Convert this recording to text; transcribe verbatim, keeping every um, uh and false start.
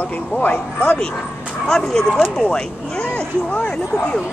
Looking boy. Bubby. Bubby is a good boy. Yes, you are. Look at you.